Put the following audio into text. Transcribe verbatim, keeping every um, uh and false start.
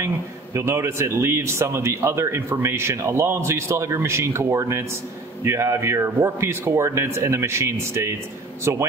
You'll notice it leaves some of the other information alone, so you still have your machine coordinates, you have your workpiece coordinates, and the machine states. So when